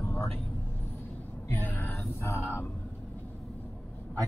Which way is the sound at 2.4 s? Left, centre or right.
Left.